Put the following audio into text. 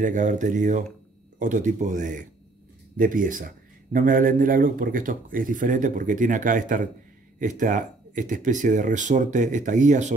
Que haber tenido otro tipo de pieza. No me hablen de la Glock porque esto es diferente, porque tiene acá esta especie de resorte, esta guía.